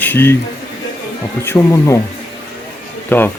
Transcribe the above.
Чи. А по чому воно? Так.